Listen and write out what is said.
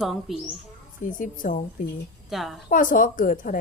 2 ปี 42 ปี จ้ะ พ.ศ. เกิดเท่าใด